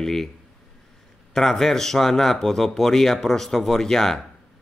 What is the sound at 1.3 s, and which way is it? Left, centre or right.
A man's voice, centre.